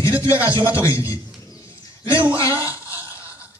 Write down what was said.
Githĩ ti wega acio matũgeithie rĩu?